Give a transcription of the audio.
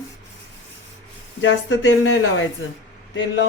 जास्त तेल नाही लावायचं. तेल लावून.